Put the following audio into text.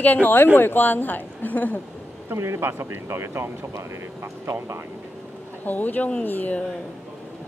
嘅曖昧關係。中唔中意啲80年代嘅裝束啊？你哋白裝扮嘅。好中意啊！